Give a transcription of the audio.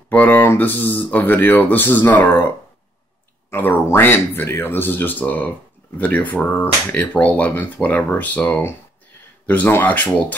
But this is a video. This is not another rant video. This is just a video for April 11th, whatever. So there's no actual